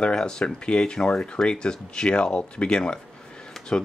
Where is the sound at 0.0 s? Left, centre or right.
Centre.